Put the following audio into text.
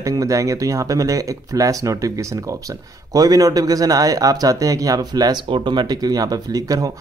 Setting में जाएंगे तो यहाँ पे मिलेगा एक फ्लैश नोटिफिकेशन का ऑप्शन। कोई भी नोटिफिकेशन आए, आप चाहते हैं कि यहाँ पे फ्लैश ऑटोमेटिक यहाँ पे फ्लिकर हो।